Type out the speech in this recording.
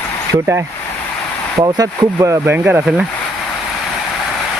छोटा आहे. पावसात खूप भयंकर असेल ना?